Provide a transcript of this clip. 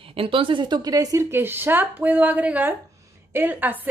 Entonces esto quiere decir que ya puedo agregar el aceite.